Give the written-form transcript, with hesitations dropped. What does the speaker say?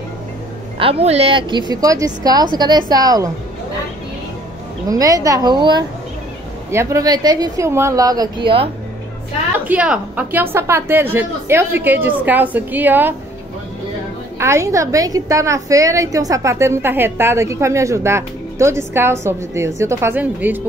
A mulher aqui ficou descalça. Cadê Saulo? Aqui. No meio da rua. E aproveitei e vim filmando logo aqui, ó. Aqui, ó. Aqui é o sapateiro, gente. Eu fiquei descalço aqui, ó. Ainda bem que tá na feira e tem um sapateiro muito arretado aqui pra me ajudar. Tô descalço, homem de Deus. E eu tô fazendo vídeo.